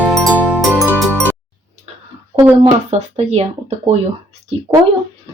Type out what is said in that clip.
Коли маса стає отакою стійкою,